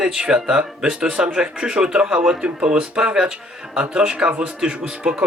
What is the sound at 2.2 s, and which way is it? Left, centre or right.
Speech, centre.